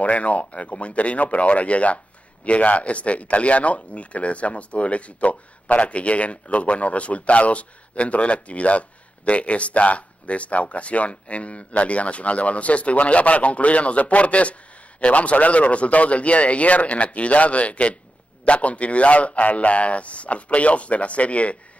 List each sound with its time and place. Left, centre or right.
0.0 s speech: left